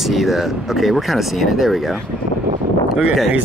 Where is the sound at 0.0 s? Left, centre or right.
Centre.